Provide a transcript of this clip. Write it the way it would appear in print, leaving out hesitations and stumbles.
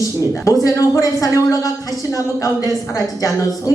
모세는 호렙산에 올라가 가시나무 가운데 사라지지 않은.